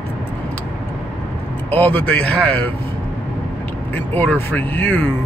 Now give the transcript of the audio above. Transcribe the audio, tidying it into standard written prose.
All that they have in order for you